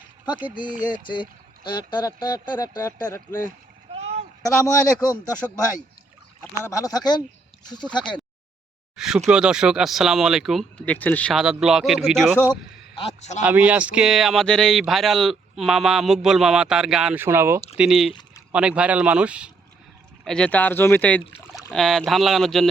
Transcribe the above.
ফাঁকি দিয়েছে। আসসালামু আলাইকুম দর্শক ভাই, আপনারা ভালো থাকেন, সুস্থ থাকেন। সুপ্রিয় দর্শক, আসসালামু আলাইকুম। দেখছেন শাহাদাত ব্লকের ভিডিও। দর্শক, আসসালামু আমি আজকে আমাদের এই ভাইরাল মামা মুকবুল মামা তার গান শোনাবো। তিনি অনেক ভাইরাল মানুষ। এই যে তার জমিতে ধান লাগানোর জন্য।